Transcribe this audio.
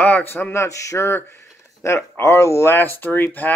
Box. I'm not sure that our last three packs.